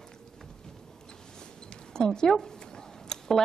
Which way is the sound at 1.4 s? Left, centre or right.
Centre.